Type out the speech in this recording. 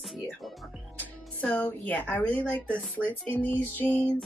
See it, hold on. So yeah, I really like the slits in these jeans.